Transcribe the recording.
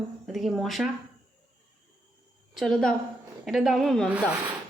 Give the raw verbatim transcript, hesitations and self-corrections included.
ওদিকে মশা। চলো দাও, এটা দাও মাম্মাম, দাও।